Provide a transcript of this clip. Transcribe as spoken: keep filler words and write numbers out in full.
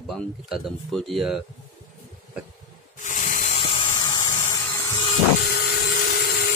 Bang, kita dempul dia.